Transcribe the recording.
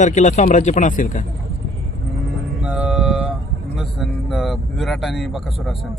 तारखेला साम्राज्य पण असेल का? नसन, विराट आणि बकासूर असेल.